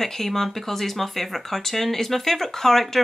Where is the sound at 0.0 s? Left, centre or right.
Centre.